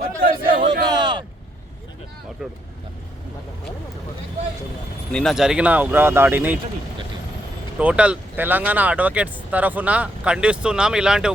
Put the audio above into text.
నిన్న జరిగిన ఉగ్రవాద దాడిని టోటల్ తెలంగాణ అడ్వకేట్స్ తరఫున ఖండిస్తున్నాం. ఇలాంటి.